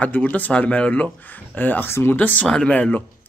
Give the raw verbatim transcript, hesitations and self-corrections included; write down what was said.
ዓዲ እውን ደስ በሃሊ ማይ ኣሎ፣ ኣክሱም እውን ደስ በሃሊ ማይ ኣሎ።